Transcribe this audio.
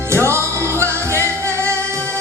영광의.